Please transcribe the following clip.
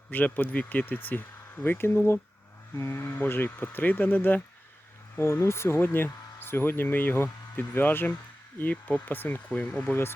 Вже по дві китиці викинуло, може, і по три де-не-де. О, ну сьогодні ми його підв'яжемо і попасинкуємо обов'язково.